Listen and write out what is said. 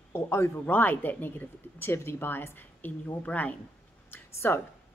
or override that negativity bias in your brain. So,